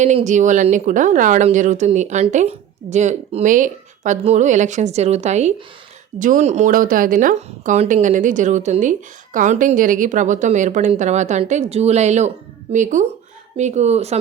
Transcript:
Remaining జీవోలన్నీ కూడా రావడం జరుగుతుంది. అంటే మే 13 ఎలక్షన్స్ జరుగుతాయి. జూన్ 3వ తేదీన కౌంటింగ్ అనేది జరుగుతుంది. కౌంటింగ్ జరిగి ప్రభుత్వం ఏర్పడిన తర్వాత అంటే జూలైలో మీకు.